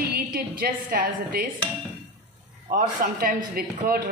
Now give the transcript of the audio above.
Eat it just as it is, or sometimes with curd.